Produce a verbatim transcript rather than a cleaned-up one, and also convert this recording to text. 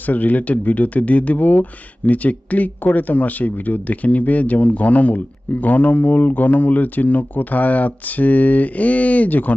Related ভিডিওতে দিয়ে দিব, নিচে ক্লিক করে তোমরা সেই ভিডিও দেখে নিবে। যেমন ঘনমূল, ঘনমূল, ঘনমূলের চিহ্ন কোথায় আছে? এই যে ঘন।